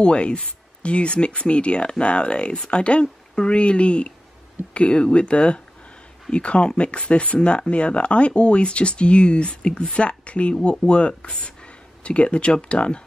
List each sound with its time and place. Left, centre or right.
0.0 s speech: left